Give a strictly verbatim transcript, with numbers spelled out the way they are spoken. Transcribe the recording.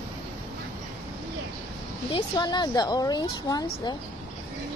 This one, uh, the orange ones, the.